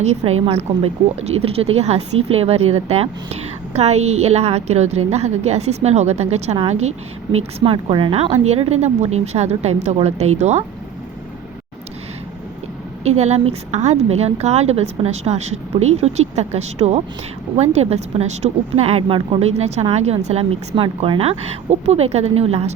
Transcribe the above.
Fry ಮಾಡ್ಕೊಬೇಕು. ಇದ್ರ ಜೊತೆಗೆ ಹಸಿ ಫ್ಲೇವರ್ ಇರುತ್ತೆ ಕಾಯಿ ಎಲ್ಲ ಹಾಕಿರೋದ್ರಿಂದ, ಹಾಗಾಗಿ ಹಸಿ ಸ್ಮೆಲ್ ಹೋಗೋ ತನಕ ಚೆನ್ನಾಗಿ ಮಿಕ್ಸ್ ಮಾಡ್ಕೊಳ್ಳೋಣ. ಒಂದು 2ರಿಂದ 3 ನಿಮಿಷ ಆದರೂ ಟೈಮ್ ತೊಗೊಳುತ್ತೆ ಇದು. ಇದೆಲ್ಲ ಮಿಕ್ಸ್ ಆದಮೇಲೆ ಒಂದು 1/4 ಟೇಬಲ್ ಸ್ಪೂನಷ್ಟು ಅರ್ಶಿನ ಪುಡಿ, ರುಚಿಗೆ ತಕ್ಕಷ್ಟು 1 ಟೇಬಲ್ ಸ್ಪೂನಷ್ಟು ಉಪ್ಪನ್ನ ಆ್ಯಡ್ ಮಾಡಿಕೊಂಡು ಇದನ್ನ ಚೆನ್ನಾಗಿ ಒಂದು ಸಲ ಮಿಕ್ಸ್ ಮಾಡ್ಕೊಳ್ಳೋಣ. ಉಪ್ಪು ಬೇಕಾದರೆ ನೀವು ಲಾಸ್ಟ್.